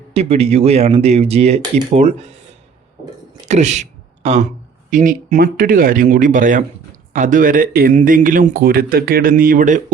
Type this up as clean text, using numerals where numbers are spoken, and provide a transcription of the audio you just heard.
കെട്ടിപ്പിടിക്കുകയാണ് ദേവ്ജിയെ ഇപ്പോൾ കൃഷ്. ആ, ഇനി മറ്റൊരു കാര്യം കൂടി പറയാം. അതുവരെ എന്തെങ്കിലും കുരുത്തക്കേട് നീ ഇവിടെ